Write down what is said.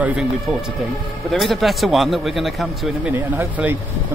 Roving reporter thing. But there is a better one that we're going to come to in a minute, and hopefully the